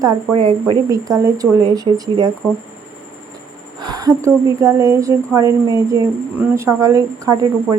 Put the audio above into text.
তারপরে একবারে বিকালে চলে এসেছি দেখো। তো বিকালে এসে ঘরের মেঝে, সকালে খাটের উপরে।